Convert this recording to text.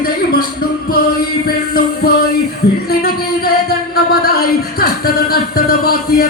മണ്ണും പോയി പെണ്ണും പോയി, പെണ്ണിനു കീഴേ ദണ്ണമതായി, കഷ്ടത നഷ്ടത ബാക്കിയ.